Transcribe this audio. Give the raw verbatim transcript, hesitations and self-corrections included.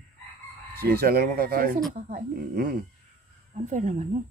Si Insan lang naman kakain. Saan nakakain? Mm-hmm. Unfair naman yun.